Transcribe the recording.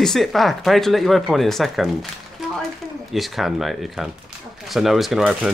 Sit back. Paige will let you open one in a second. Not open this. Yes, you can, mate. You can. Okay. So Noah's going to open.